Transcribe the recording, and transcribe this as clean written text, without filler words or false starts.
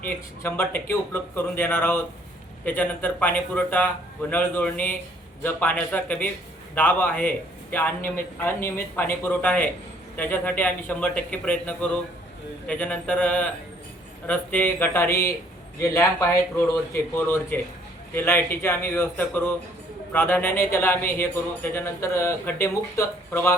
100% उपलब्ध करून देणार आहोत. त्याच्यानंतर पाणीपुरवठा व नळ जोडणी, जर पाण्याचा कमी दाब आहे, ते अनियमित अनियमित पाणीपुरवठा आहे, त्याच्यासाठी आम्ही 100% प्रयत्न करू. त्याच्यानंतर रस्ते, गटारी, जे लॅम्प आहेत रोडवरचे, पोलवरचे, ते लाईटीची आम्ही व्यवस्था करू. प्राधान्याने त्याला आम्ही हे करू. त्याच्यानंतर खड्डेमुक्त प्रभाग.